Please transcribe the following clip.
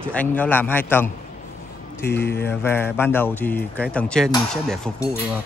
Thì anh nó làm hai tầng. Thì về ban đầu thì cái tầng trên mình sẽ để phục vụ.